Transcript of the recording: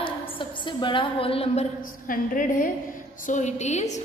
सबसे बड़ा whole number 100 है, so it is.